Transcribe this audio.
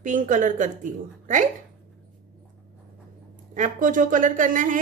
Pink colour करती हूँ, right. आपको जो कलर करना है।